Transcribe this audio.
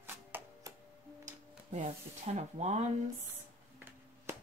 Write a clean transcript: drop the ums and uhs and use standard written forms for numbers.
We have the Ten of Wands.